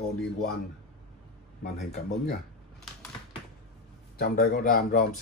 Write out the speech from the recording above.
All in one, màn hình cảm ứng nha. Trong đây có RAM, ROM.